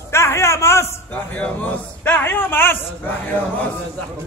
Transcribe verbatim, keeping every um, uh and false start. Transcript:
تحيا مصر، تحيا مصر، تحيا مصر، تحيا مصر.